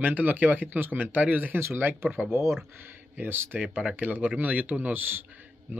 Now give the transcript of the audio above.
Coméntenlo aquí abajito en los comentarios, dejen su like por favor, para que el algoritmo de YouTube nos